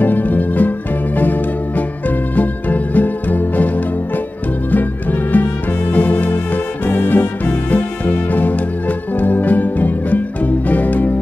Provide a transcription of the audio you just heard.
(no speech)